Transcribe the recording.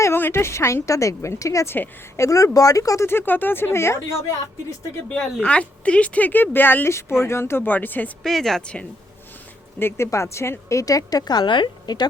এবং এটা শাইনটা দেখবেন, ঠিক আছে? এগুলোর বডি কত থেকে কত আছে ভাইয়া? বডি হবে 38 থেকে 42। 38 থেকে 42 পর্যন্ত বডি সাইজ পেয়ে যাচ্ছেন। দেখতে পাচ্ছেন এটা একটা কালার, এটা।